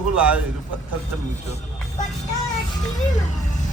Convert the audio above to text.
હું લાવ્યો એનું પથ્થર ચમ મૂક્યો?